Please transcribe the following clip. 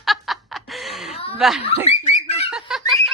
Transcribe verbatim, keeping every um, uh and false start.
Ver bakayım.